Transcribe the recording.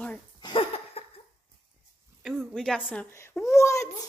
Ooh, we got some. What?